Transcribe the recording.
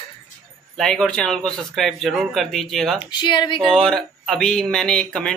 Like और channel को subscribe जरूर कर दीजिएगा, शेयर भी कर और अभी मैंने एक कमेंट।